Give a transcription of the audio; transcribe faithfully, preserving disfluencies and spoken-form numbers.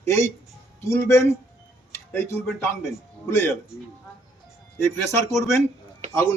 এই তুলবেন, এই তুলবেন, টানবেন, খুলে যাবে। এই প্রেসার করবেন, আগুন।